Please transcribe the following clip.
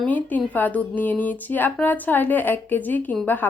আমি 3 পা দুধ নিয়ে নিয়েছি। আপনারা চাইলে 1 কেজি কিংবা হাফ।